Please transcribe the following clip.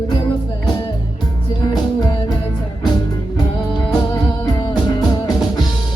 เรียกว่าแฟนจะรู้ว่ารักเธอไม่ได้หลอก